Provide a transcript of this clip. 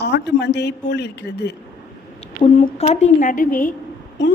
ஆட்டு மந்தையைப் போல் இருக்கிறது. உன் முக்காட்டின் நடுவே உன்.